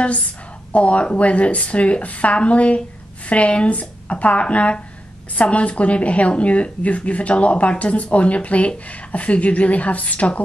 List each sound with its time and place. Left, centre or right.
0.7 s speech: left